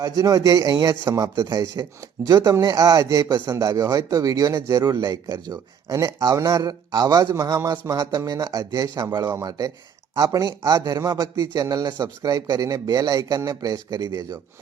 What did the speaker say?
આજનો અધ્યાય અહીંયા જ સમાપ્ત થાય છે. જો તમને આ અધ્યાય પસંદ આવ્યો હોય તો વિડીયોને જરૂર લાઇક કરજો અને આવનાર આવા જ મહામાસ મહાત્મ્યના અધ્યાય સાંભળવા માટે આપણી આ ધર્માભક્તિ ચેનલને સબસ્ક્રાઇબ કરીને બેલ આઇકનને પ્રેસ કરી દેજો.